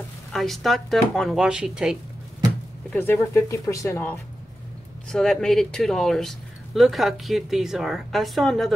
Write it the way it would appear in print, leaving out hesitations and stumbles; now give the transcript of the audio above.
I stocked up on washi tape because they were 50% off. So that made it $2. Look how cute these are. I saw another.